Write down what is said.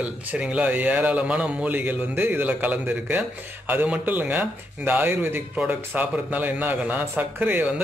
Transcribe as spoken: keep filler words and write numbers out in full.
சரிங்களா? ஏராளமான மூலிகைகள் வந்து இதில் கலந்துருக்கு. அது மட்டும் இல்லைங்க, இந்த ஆயுர்வேதிக் ப்ராடக்ட் சாப்பிட்றதுனால என்ன ஆகுனா சர்க்கரையை வந்து